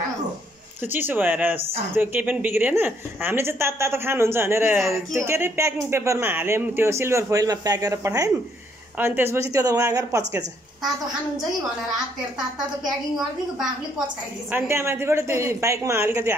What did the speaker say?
त्यो चिसो भएर त्यो केही पनि बिग्रिएन। हामीले चाहिँ तातो तातो खानुहुन्छ भनेर त्यो के अरे प्याकिङ पेपरमा हाल्यौँ, त्यो सिल्भर फोइलमा प्याक गरेर पठायौँ। अनि त्यसपछि त्यो त उहाँ गएर पच्केछ। तातो खानुहुन्छ कि भनेर आत्तिएर तातो तातो प्याकिङ गरिदिएको, बाफले पच्काइदिएछ। अनि त्यहाँ माथिबाट त्यो बाइकमा अलिकति।